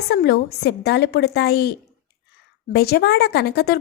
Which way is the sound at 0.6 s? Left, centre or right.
Left.